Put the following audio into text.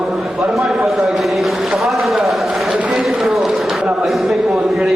ಬರಮಾಡಿಕೊಳ್ತಾ ಇದ್ದೀನಿ. ಸಮಾಜದ ನಿರ್ದೇಶಕರು ಬಯಸಬೇಕು ಅಂತ ಹೇಳಿ.